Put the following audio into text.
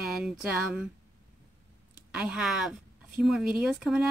And I have a few more videos coming